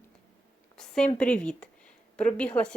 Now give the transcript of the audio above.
Всім привіт! Пробіглася.